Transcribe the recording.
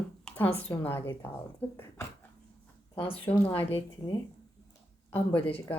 Tansiyon aleti aldık. Tansiyon aletini ambalajı.